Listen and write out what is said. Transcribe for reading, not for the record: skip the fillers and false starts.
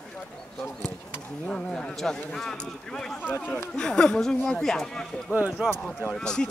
Mă joc numai cu ea. Bă, joacă.